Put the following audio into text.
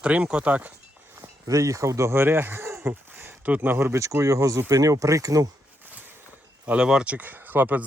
Стрімко так. Виїхав до гори. Тут на горбичку його зупинив, прикнув. Але Ворчик хлопець.